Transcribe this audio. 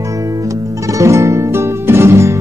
(no speech)